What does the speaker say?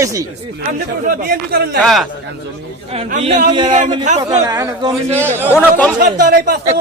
হ্যাঁ। কোনো।